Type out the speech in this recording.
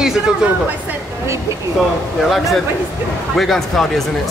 So yeah, like I said, we're going to Claudia's, innit?